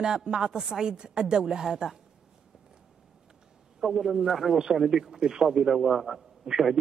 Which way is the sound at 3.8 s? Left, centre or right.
Centre.